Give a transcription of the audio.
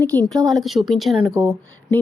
ఇంట్లో వాళ్ళకు చూపించాననుకో.